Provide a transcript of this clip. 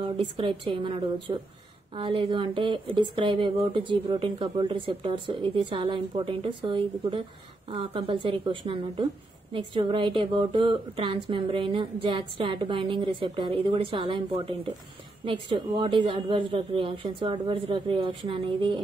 Describe చేయమని అడగచ్చు. లేదు అంటే describe about G protein coupled receptors, ఇది చాలా ఇంపార్టెంట్. సో ఇది కూడా కంపల్సరీ క్వశ్చన్ అన్నట్టు. Next write about transmembrane JAK STAT binding receptor, ఇది కూడా చాలా important. Next what is adverse drug reaction. So adverse drug reaction అనేది